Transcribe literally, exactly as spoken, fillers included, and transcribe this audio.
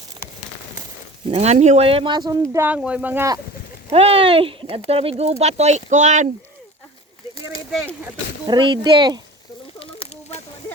Nanganhi way mga sundang, way mga hey, adto ra mi gubat way kuan. Di mi rede. Ato sa gubat. Ride. Sulong-sulong sa gubat wa.